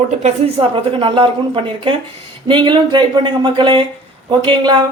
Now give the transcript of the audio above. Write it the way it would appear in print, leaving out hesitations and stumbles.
போட்டு பிசைஞ்சு சாப்பிட்றதுக்கு நல்லாயிருக்கும்னு பண்ணியிருக்கேன். நீங்களும் ட்ரை பண்ணுங்கள் மக்களே. ஓகேங்களா?